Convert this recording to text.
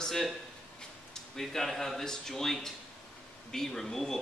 It, we've got to have this joint be removable.